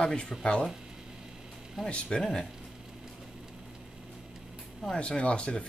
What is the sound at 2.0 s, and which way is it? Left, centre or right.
Speech, centre.